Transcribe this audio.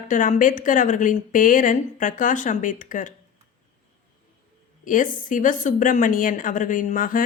Doctor Ambedkar அவர்களின் பேரன் Prakash Ambedkar. S. Sivasubramanian அவர்களின் மகன்.